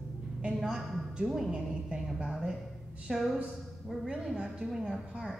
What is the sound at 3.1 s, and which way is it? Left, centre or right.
A woman's voice, centre.